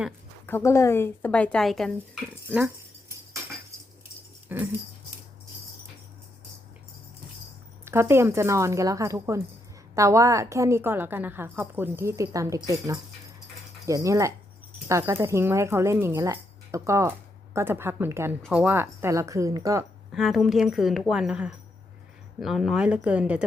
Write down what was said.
เขาก็เลยสบายใจกันนะ เขาเตรียมจะนอนกันแล้วค่ะทุกคน แต่ว่าแค่นี้ก่อนแล้วกันนะคะ ขอบคุณที่ติดตามเด็กๆเนาะ เดี๋ยวนี้แหละ ตาก็จะทิ้งไว้ให้เขาเล่นอย่างนี้แหละ แล้วก็จะพักเหมือนกัน เพราะว่าแต่ละคืนก็5 ทุ่มเที่ยงคืนทุกวันนะคะ นอนน้อยเหลือเกิน เดี๋ยวจะ